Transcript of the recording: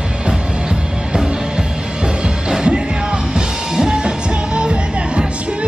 In your head tunnel in the high school.